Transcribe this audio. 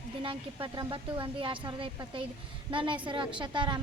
ದಿನಾಂಕ 29-1-2025. ನನ್ನ ಹೆಸರು ಅಕ್ಷತಾ ರಾಮ.